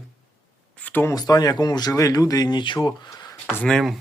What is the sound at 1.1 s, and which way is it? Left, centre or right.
Speech, left.